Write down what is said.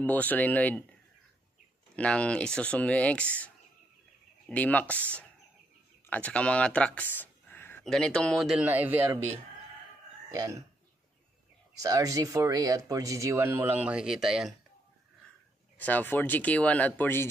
Solenoid ng Isuzu MU-X, D-Max, at saka mga trucks. Ganitong model na EVRB. Yan. Sa RZ4A at 4GG1 mo lang makikita yan. Sa 4GK1 at 4GG